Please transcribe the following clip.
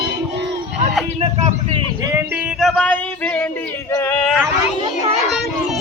आजीनं कापली भेंडी ग बाई, भेंडी ग.